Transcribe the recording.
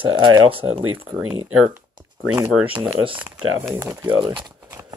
I also had Leaf Green, or green version that was Japanese and a few others.